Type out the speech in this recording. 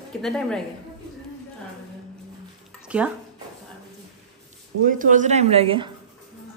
कितना टाइम रह गया? क्या वही थोड़ा सा टाइम रह गया।